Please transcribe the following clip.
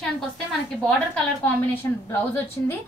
విషయానికి వస్తే మనకి border colour combination blouse వచ్చింది.